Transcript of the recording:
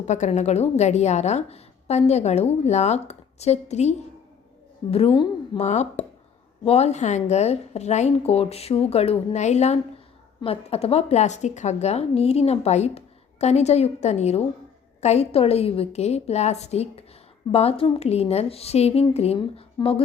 ಉಪಕರಣಗಳು: ಗಡಿಯಾರ, ಪಂದ್ಯಗಳು, ಲಾಕ್, ಛತ್ರಿ, broom, mop, wall hanger, rain coat, ಶೂಗಳು, nylon ಅಥವಾ ಪ್ಲಾಸ್ಟಿಕ್ ಹಗ್ಗ, ನೀರಿನ ಪೈಪ್, ಖನಿಜಯುಕ್ತ ನೀರು, ಕೈ ತೊಳೆಯುವಿಕೆ plastic, bathroom cleaner, shaving cream, ಮಗು.